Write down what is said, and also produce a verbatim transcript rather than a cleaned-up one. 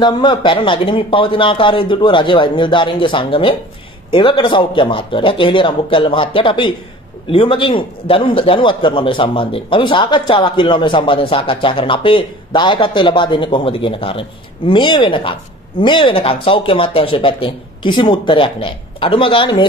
ඉඳන්ම පැන නගිනමින් පවතින ආකාරයේ දුටුව රජයේ වෛද්‍ය නිලධාරීන්ගේ සංගමය එවකට සෞඛ්‍ය අමාත්‍යවරයා කෙහෙලිය රඹුක්කැල්ල මහත්තයාට අපි ලියුමකින් දැනුම් දැනුවත් කරනවා මේ සම්බන්ධයෙන්. අපි සාකච්ඡාවක් ඉල්ලනවා මේ සම්බන්ධයෙන් සාකච්ඡා කරන අපේ දායකත්වය ලබා දෙන්නේ කොහොමද කියන කාරණේ. මේ වෙනකන් මේ වෙනකන් සෞඛ්‍ය අමාත්‍යාංශයේ පැත්තෙන් කිසිම උත්තරයක් නැහැ. අඩුම ගානේ මේ.